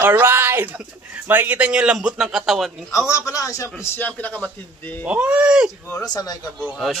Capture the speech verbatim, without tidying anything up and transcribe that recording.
Alright! Makikita niyo yung lambot ng katawan. Ako nga pala, siya, siya ang pinakamatindi. Oy! Siguro sanay ka buhay. Oh,